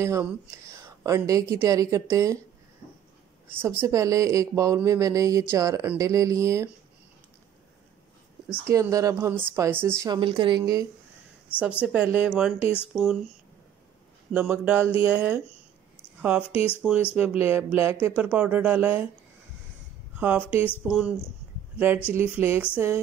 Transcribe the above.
हम अंडे की तैयारी करते हैं। सबसे पहले एक बाउल में मैंने ये 4 अंडे ले लिए हैं। इसके अंदर अब हम स्पाइसेस शामिल करेंगे। सबसे पहले 1 टीस्पून नमक डाल दिया है। हाफ टी स्पून इसमें black pepper powder डाला है। Half tea spoon red chilli flakes हैं।